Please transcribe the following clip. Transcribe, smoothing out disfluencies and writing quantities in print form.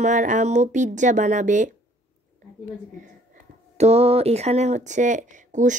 আমার আম্মু পিৎজা বানাবে। তো এখানে হচ্ছে।